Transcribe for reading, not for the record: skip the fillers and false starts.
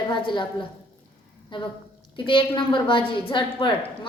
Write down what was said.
भाजीला आपलं. हे बघ किती एक नंबर भाजी, झटपट.